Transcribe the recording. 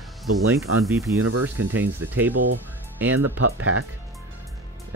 The link on VPUniverse contains the table and the pup pack.